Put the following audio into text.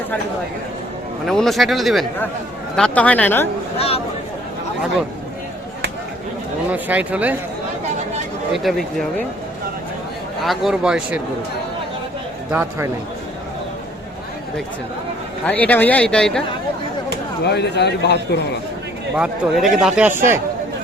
মানে 59 হলে দিবেন? দাঁত তো হয় নাই না? আগর। 59 হলে এটা বিক্রি হবে। আগর বয়সের গরু, দাঁত হয় নাই, দেখছেন। আর এটা ভাইয়া, এটা এটা 72 হলো। 72। এটা কি দাঁতে আসছে?